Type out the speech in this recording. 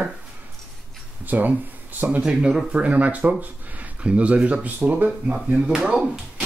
So, something to take note of for Enermax folks. Clean those edges up just a little bit, not the end of the world.